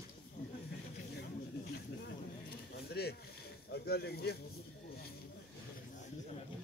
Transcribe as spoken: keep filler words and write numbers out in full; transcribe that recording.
Андрей, а Галя где?